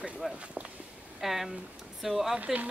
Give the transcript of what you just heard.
Pretty well. So of the